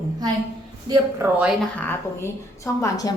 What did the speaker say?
ให้เรียบร้อยนะคะ ตรงนี้ช่องวางแชม